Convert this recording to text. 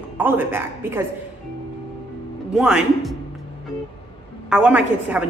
All of it back, because one, I want my kids to have a